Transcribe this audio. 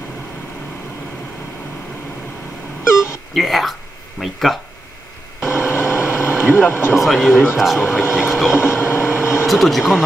いや、まあいっか。有楽町。さあ、有楽町入っていくと、ちょっと時間。